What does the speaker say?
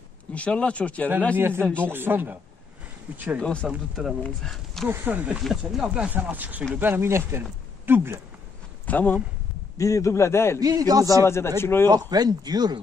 İnşallah çok gelirler. Benim niyetim 90 da. 3 ay. 90 tutturamaz. 90'ı da geçer. Ya ben sana açık söylüyorum. Benim ineklerim duble. Tamam. Biri duble değil. Kırmızı Biri de açık. alacada kilo yok. Bak ben diyorum.